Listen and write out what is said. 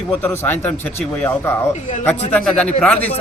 పోతారు, సాయంత్రం చర్చికి పోయే ఖచ్చితంగా దాన్ని ప్రార్థిస్తారు.